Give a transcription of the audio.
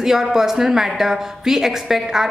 Your personal matter. We expect our